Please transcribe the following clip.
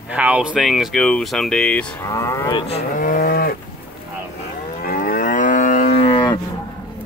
How things go some days, which I don't know.